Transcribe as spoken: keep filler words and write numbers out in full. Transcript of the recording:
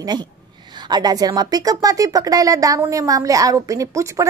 નહીં. અડાજણમાં પિકઅપમાંથી પકડાયેલા દારૂને મામલે આરોપીની પૂછપરછ.